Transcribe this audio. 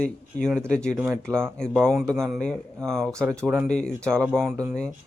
Unit 3 Jeedimetla. ఇది బాగుంటుందండి. ఒకసారి చూడండి, ఇది చాలా బాగుంటుంది.